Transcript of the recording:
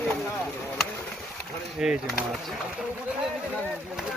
এই যে মাছ।